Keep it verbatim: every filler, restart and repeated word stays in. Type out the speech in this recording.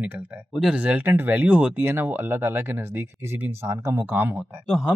निकलता है। वो जो रिजल्टेंट वैल्यू होती है ना, वो अल्लाह ताला के नज़दीक किसी भी इंसान का मुकाम होता है। तो हम।